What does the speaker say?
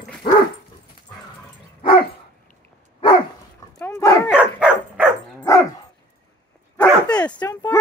Don't bark. Tempest, don't bark.